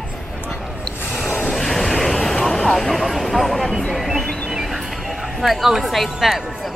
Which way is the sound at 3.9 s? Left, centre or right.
Centre.